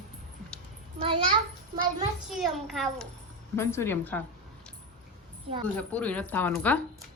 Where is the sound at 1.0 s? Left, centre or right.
Centre.